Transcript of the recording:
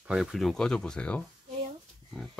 방에 불 좀 꺼줘 보세요. 왜요?